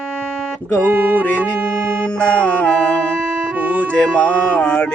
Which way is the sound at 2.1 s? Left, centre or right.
Left.